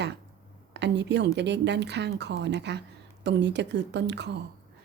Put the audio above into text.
อันนี้พี่หงจะเรียกด้านข้างคอนะคะ ตรงนี้จะคือต้นคอ